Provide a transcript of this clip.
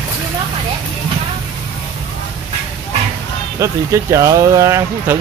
Đó thì cái chợ An Phú Thuận.